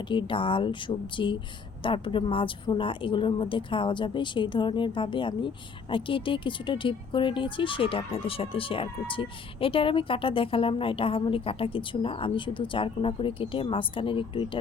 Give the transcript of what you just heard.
ডাল, সবজি, তারপরে মাছ ভুনা এগুলোর মধ্যে খাওয়া যাবে সেই ধরনেরভাবে আমি কেটে কিছুটা ঢিপ করে নিয়েছি, সেটা আপনাদের সাথে শেয়ার করছি। এটার আমি কাটা দেখালাম না, এটা আহামরি কাটা কিছু না, আমি শুধু চার কোনা করে কেটে মাঝখানের একটু এটা।